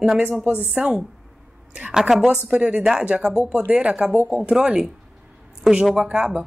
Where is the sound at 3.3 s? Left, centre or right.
Right.